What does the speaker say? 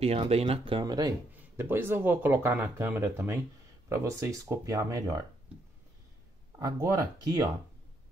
Copiando aí na câmera aí. Depois eu vou colocar na câmera também para vocês copiar melhor. Agora aqui, ó.